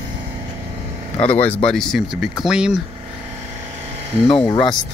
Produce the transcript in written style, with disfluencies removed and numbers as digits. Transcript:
Otherwise, body seems to be clean. No rust.